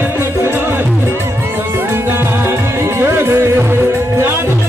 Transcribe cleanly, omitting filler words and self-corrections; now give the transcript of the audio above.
तक रही ससुरारी।